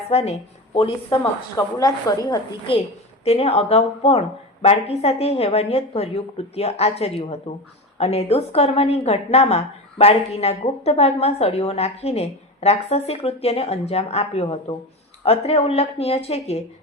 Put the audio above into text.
પાસવાને પોલીસ સમક્ષ કબૂલાત કરી હતી કે તેને અગાઉ પણ બાળકી સાથે હેવાનિયતભર્યું કૃત્ય આચર્યું હતું અને દુષ્કર્મની ઘટનામાં બાળકીના ગુપ્ત ભાગમાં સળિયો નાખીને રાક્ષસી કૃત્યને અંજામ આપ્યો હતો. અત્રે ઉલ્લેખનીય છે કે